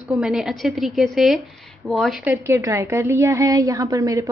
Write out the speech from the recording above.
को मैंने अच्छे तरीके से वॉश करके ड्राई कर लिया है। यहाँ पर मेरे